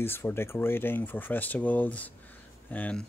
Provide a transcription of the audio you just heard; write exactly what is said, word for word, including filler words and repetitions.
For decorating, for festivals, and.